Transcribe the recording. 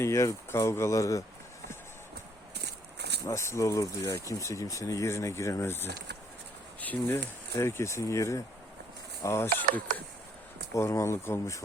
Yer kavgaları nasıl olurdu ya? Kimse kimsenin yerine giremezdi. Şimdi herkesin yeri ağaçlık, ormanlık olmuş.